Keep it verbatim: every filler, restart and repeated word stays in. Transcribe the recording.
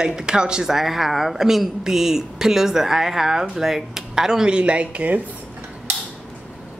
Like the couches I have, I mean the pillows that I have, like I don't really like it.